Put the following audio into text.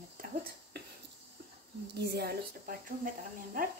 የመጣሁት። ጊዜ አልወስድባችሁም። በጣም ያምራል።